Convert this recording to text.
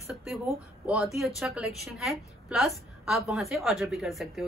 सकते हो, बहुत ही अच्छा कलेक्शन है। प्लस आप वहां से ऑर्डर भी कर सकते हो।